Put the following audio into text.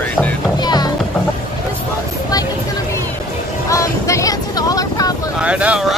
Great, dude. Yeah. This looks like it's going to be the answer to all our problems. I know, right?